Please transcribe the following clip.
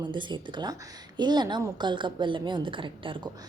வந்து சேர்த்துக்கலாம். இல்லைன்னா 3/4 கப் வெல்லமே வந்து கரெக்டாக இருக்கும்.